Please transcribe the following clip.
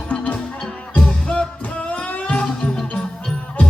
เถิดเถิด